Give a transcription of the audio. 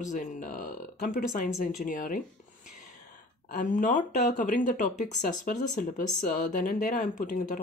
In computer science engineering. I'm not covering the topics as per the syllabus. Then and there I'm putting the